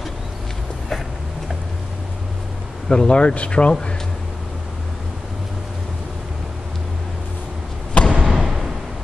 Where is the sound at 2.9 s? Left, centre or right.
Left.